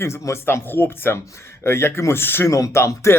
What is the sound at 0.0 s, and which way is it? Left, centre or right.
Speech, left.